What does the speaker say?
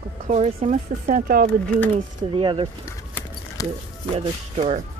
Of course, they must have sent all the Doonies to the other store.